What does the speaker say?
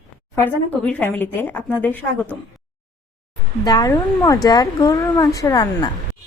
ফারজানা কবির ফ্যামিলিতে আপনাদের স্বাগতম। দারুণ মজার গরুর মাংস রান্না।